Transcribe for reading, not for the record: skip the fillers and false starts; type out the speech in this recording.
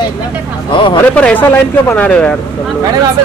अरे पर ऐसा लाइन क्यों बना रहे हो यार सब लोग?